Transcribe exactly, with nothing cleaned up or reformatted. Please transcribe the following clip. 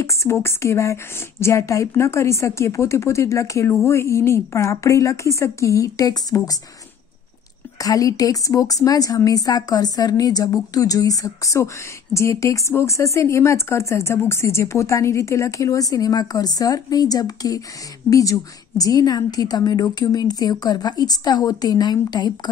Text box કહેવાય. જ્યાં type ન કરી શકીએ, પોતે પોતે જ લખેલું હોય એ નહીં, પણ આપણે લખી શકીએ એ ટેક્સ્ટ બોક્સ. ખાલી ટેક્સ્ટ બોક્સમાં જ હંમેશા કર્સરને ઝબૂકતું જોઈ શકશો. જે ટેક્સ્ટ બોક્સ હશે ને એમાં જ કર્સર ઝબૂકશે, જે પોતાની રીતે લખેલું હશે ને એમાં કર્સર નહીં ઝબકે. બીજું, જે નામથી તમે ડોક્યુમેન્ટ સેવ કરવા ઈચ્છતા હો તે નામ ટાઈપ.